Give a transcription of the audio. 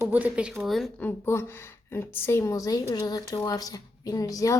Побути 5 хвилин, бо цей музей вже закривався. Він взяв.